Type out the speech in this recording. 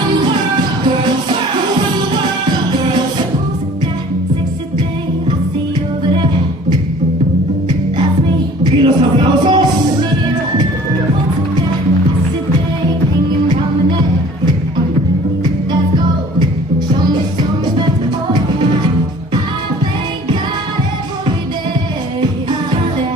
Girls, who run the world? Girls, who's that sexy thing I see over there? That's me. Y los aplausos. What's that icy thing hanging round my neck? That's gold. Show me some respect. Oh, I thank God every day.